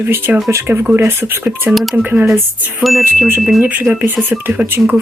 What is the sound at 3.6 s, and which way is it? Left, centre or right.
Speech, right.